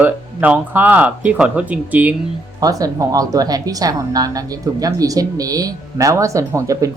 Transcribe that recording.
น้องข้าพี่ขอโทษจริงๆ เพราะเซินหงออกตัวแทนพี่ชายของนางนางยังถูกย่ำยีเช่นนี้ แม้ว่าเซินหงจะเป็น